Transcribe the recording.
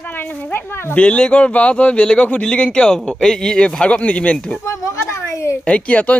বেলেগৰ বাঁহ তই বেলেগক সুধিলি কেনেকে হ'ব? এই ভাৰ্গৱ নেকি মেইনটো? এই কি তই?